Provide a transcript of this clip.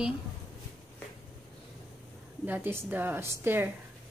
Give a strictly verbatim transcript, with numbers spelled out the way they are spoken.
That is the stair.